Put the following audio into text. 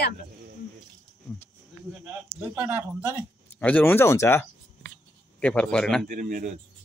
2.8 हुन्छ नि। हजुर, हुन्छ हुन्छ, केही फरक परेन। मेरो।